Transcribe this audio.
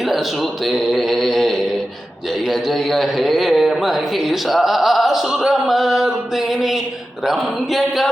சுதே Jaya Jaya ஹே Mahishasuramardini ரம்யக.